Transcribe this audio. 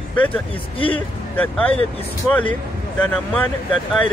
Better is he that hideth his folly than a man that hideth.